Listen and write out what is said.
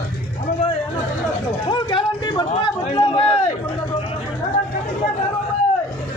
Full guarantee, બદલા બદલા ભાઈ.